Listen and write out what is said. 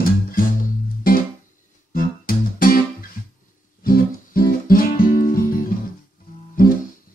(no speech)